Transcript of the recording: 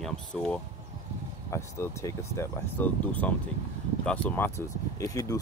I'm sore. I still take a step. I still do something. That's what matters. If you do